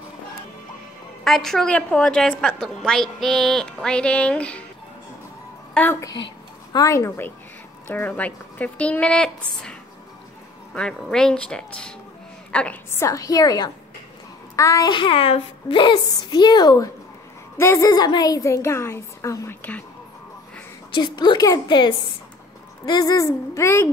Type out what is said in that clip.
I truly apologize about the lighting. Okay, finally. After like 15 minutes, I've arranged it. Okay, so here we go. I have this view. This is amazing, guys. Oh my god. Just look at this. This is big.